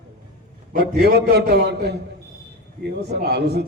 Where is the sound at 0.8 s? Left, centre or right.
Right.